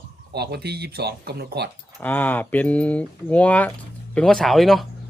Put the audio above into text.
ออกวันที่22กำหนดคลอด เป็นงัวสาวเลยเนาะ